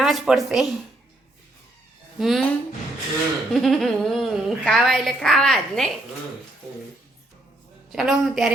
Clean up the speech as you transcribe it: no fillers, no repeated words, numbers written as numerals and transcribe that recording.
જ પડશે. ખાવા એટલે ખાવા જ નહીં. ચલો ત્યારે.